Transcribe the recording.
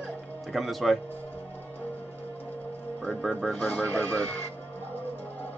They come this way. Bird, bird, bird, bird, bird, bird, bird.